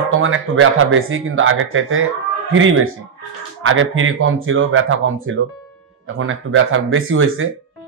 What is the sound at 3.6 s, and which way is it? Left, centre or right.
Speech, right.